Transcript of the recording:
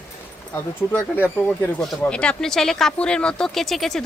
আপনি ছোট একটা ল্যাপটপও ক্যারি করতে পারবেন। এটা আপনি চাইলে কাপড়ের মতো কেচে কেচে।